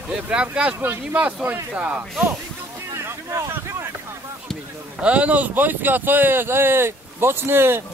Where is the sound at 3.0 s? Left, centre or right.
Right.